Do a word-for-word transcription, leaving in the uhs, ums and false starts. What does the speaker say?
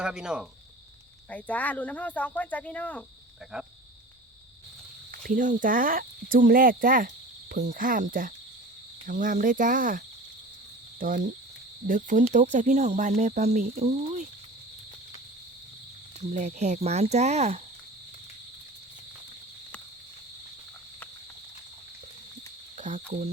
ครับพี่น้อง ไปจ้าลุ้นน้ำเฮาสองคนจ้าพี่น้อง ไปครับ พี่น้องจ้าจุ่มแรกจ้าผึ่งข้ามจ้างามๆเลยจ้า ตอนดึกฝนตกจ้าพี่น้องบ้านแม่ปามีอุ้ยจุ่มแรกแหกหมานจ้าขาโกน